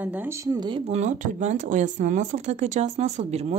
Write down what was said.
Şimdi bunu tülbent oyasına nasıl takacağız, nasıl bir model